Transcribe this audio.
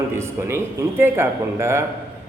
తీసుకొని ఇంతే కాకుండా.